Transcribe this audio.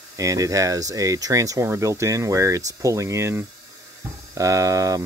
And it has a transformer built in where it's pulling in.